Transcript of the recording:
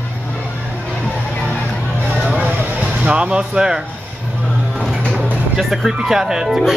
Almost there. Just a creepy cat head to